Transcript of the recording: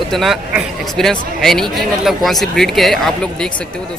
उतना एक्सपीरियंस है नहीं कि मतलब कौन सी ब्रीड के है, आप लोग देख सकते हो।